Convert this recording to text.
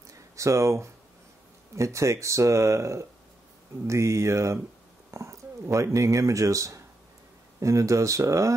So it takes the lightning images and it does.